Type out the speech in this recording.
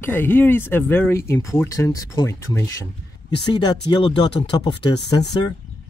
Okay, here is a very important point to mention. You see that yellow dot on top of the sensor?